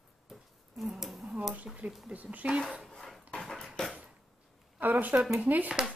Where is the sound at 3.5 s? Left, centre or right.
Centre.